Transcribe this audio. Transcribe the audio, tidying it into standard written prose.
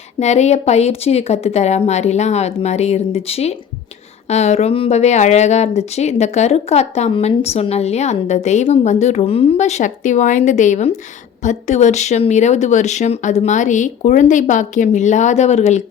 நிறைய பயிற்சி கற்றுத்தர மாதிரிலாம் அது மாதிரி இருந்துச்சு. ரொம்பவே அழகாக இருந்துச்சு. இந்த கருக்காத்த அம்மன் சொன்னேன் இல்லையா, அந்த தெய்வம் வந்து ரொம்ப சக்தி வாய்ந்த தெய்வம். 10 வருஷம் 20 வருஷம் அது மாதிரி குழந்தை பாக்கியம் இல்லாதவர்களுக்கு.